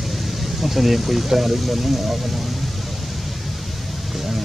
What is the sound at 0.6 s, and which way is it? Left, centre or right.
Speech, centre.